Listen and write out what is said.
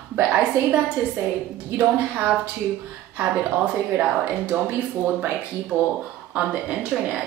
But I say that to say you don't have to have it all figured out, and don't be fooled by people on the internet.